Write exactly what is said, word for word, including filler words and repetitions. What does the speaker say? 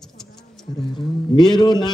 मेरो नाम।